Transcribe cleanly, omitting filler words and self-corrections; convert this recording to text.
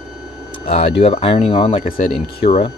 I do have ironing on, like I said, in Cura.